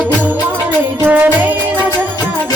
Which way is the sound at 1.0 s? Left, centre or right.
Right.